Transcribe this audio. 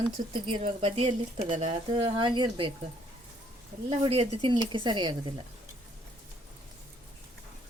ಒಂದು ಸುತ್ತು ಗೀರುವಾಗ ಬದಿಯಲ್ಲಿ ಇರ್ತದಲ್ಲ, ಅದು ಹಾಗೆ ಇರಬೇಕು. ಎಲ್ಲ ಹುಡಿಯದ್ದು ತಿನ್ನಲಿಕ್ಕೆ ಸರಿಯಾಗುದಿಲ್ಲ.